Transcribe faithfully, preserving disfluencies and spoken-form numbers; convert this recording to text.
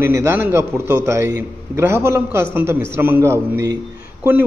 నిదానంగా పూర్తవుతాయి. గ్రహబలం కాస్తంత మిశ్రమంగా ఉంది. కొన్ని.